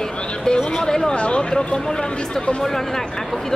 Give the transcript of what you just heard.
De un modelo a otro, ¿cómo lo han visto? ¿Cómo lo han acogido?